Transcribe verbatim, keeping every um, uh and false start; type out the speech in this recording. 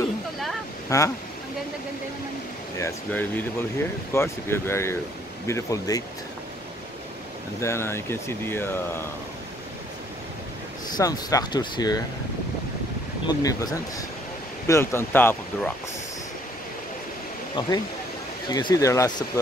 Ito lang. Huh? Ang ganda-ganda naman dito. Yes, very beautiful here. Of course, if you have a very beautiful date. And then uh, you can see the uh, some structures here, magnificent, built on top of the rocks. Okay, so you can see there are lots of uh,